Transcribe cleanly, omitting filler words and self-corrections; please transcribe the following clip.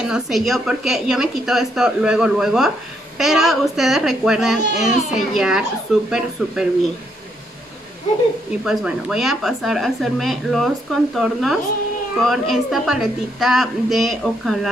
No sé yo, porque yo me quito esto luego, luego. Pero ustedes recuerden en sellar súper, súper bien. Y pues bueno, voy a pasar a hacerme los contornos con esta paletita de Ocala.